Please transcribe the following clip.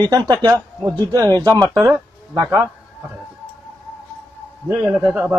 এখান থেকে মসজিদ জামাতটারে ঢাকা পাঠাই যে এলাকায় আবার।